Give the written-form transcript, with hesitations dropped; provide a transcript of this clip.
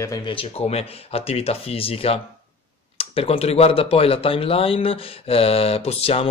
Invece come attività fisica. Per quanto riguarda poi la timeline, possiamo